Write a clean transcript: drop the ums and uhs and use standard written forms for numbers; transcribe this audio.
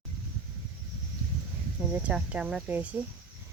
এই যে চারটে আমরা পেয়েছি।